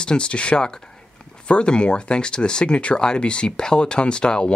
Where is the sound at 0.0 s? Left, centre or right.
Left.